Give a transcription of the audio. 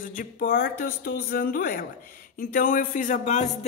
De porta, eu estou usando ela. Então, eu fiz a base.